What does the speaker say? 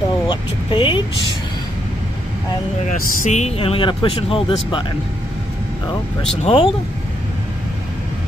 Electric page. And we're gonna see, and we gotta push and hold this button. Oh, push and hold.